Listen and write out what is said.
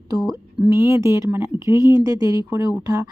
তো মেয়েদের মানে গৃহিণীদের দেরি করে ওঠা।